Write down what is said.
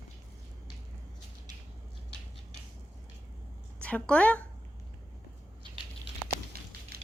잘 거야?